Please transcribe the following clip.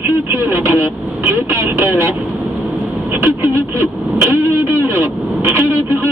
集中のため渋滞しています。引き続き京葉道路木更津方。